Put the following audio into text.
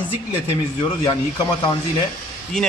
Tanzikle temizliyoruz. Yani yıkama tanziyle. Yine.